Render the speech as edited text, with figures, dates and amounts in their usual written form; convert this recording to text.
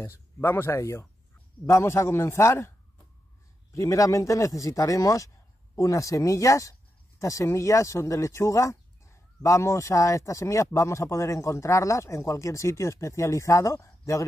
Vamos a ello. Vamos a comenzar. Primeramente necesitaremos unas semillas. Estas semillas son de lechuga. Estas semillas vamos a poder encontrarlas en cualquier sitio especializado de